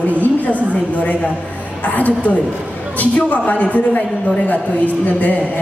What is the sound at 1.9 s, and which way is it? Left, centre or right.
A woman's voice, left.